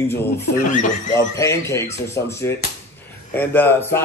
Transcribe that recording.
Angel food of pancakes or some shit. And so.